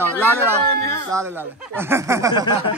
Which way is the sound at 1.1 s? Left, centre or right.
Centre.